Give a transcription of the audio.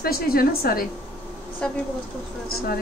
Specially जो है ना सारे सभी बहुत खूबसूरत हैं। सारे।